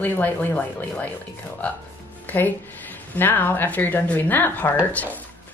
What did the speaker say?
Lightly, lightly, lightly go up. Okay, now after you're done doing that part,